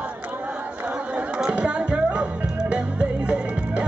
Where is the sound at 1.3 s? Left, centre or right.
Centre.